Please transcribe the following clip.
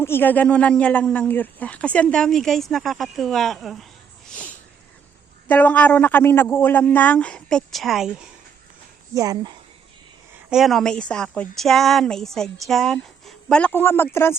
Igaganunan niya lang ng urea. Kasi ang dami guys, nakakatuwa. Oh. 2 araw na kaming nag-uulam ng pechay. Yan. Ayan oh, may isa ako dyan, may isa dyan. Balak ko nga mag-trans.